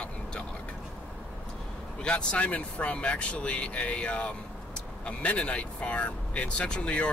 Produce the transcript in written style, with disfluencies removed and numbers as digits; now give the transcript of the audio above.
Mountain Dog. We got Simon from actually a Mennonite farm in central New York.